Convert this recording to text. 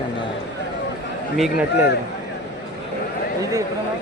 మీకు నెట్ లేదు. ఇది.